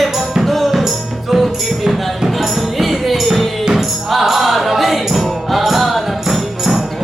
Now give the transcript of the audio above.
বন্ধু চোখেতে নাই পানি রে। আর আমি।